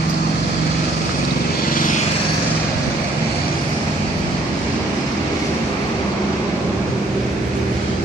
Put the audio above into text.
(no speech)